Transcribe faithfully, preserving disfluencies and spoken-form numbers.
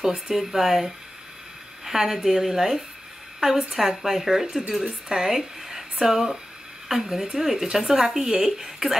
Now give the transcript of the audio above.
Posted by Hannah Daily Life. I was tagged by her to do this tag, so I'm gonna do it, which I'm so happy, yay, because I